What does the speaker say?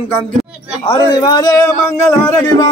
అరణి వారే మంగళారణి.